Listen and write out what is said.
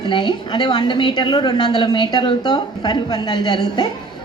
అదే 100 మీటర్లు 200 మీటర్లతో పరుగు పందాలు జరుగుతాయి.